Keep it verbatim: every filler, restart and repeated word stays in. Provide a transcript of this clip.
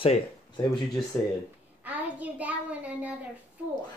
Say it. Say what you just said. I would give that one another four.